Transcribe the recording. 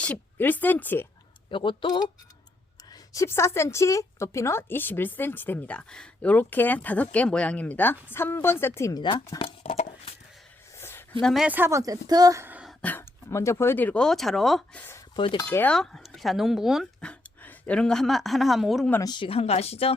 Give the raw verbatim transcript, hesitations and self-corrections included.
이십일 센티미터, 요것도 십사 센티미터, 높이는 이십일 센티미터 됩니다. 요렇게 다섯 개 모양입니다. 삼 번 세트입니다. 그 다음에 사 번 세트 먼저 보여드리고 자로 보여드릴게요. 자, 농분 이런 거 하나, 하나 하면 오륙만 원씩 한 거 아시죠?